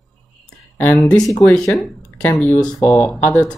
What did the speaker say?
And this equation can be used for other